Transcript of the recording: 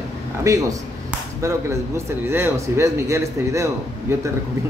Amigos, espero que les guste el video. Si ves, Miguel, este video, yo te recomiendo.